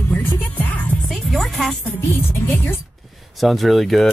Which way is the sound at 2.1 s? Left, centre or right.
Left.